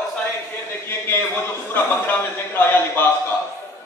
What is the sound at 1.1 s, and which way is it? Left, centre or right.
A man's voice, left.